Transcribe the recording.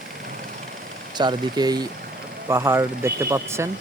চারদিকেই পাহাড় দেখতে পাচ্ছেন।